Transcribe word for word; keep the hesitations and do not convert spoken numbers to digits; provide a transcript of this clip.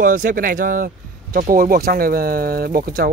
Xếp cái này cho cho cô ấy buộc xong rồi buộc cho cháu.